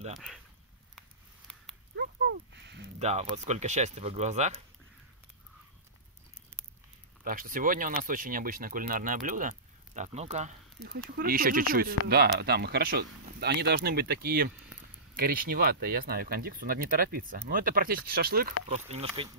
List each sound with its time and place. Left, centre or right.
0.1 s speech: centre
2.0 s speech: right
7.2 s speech: right